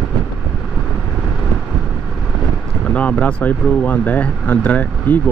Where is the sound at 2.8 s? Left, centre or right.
Centre.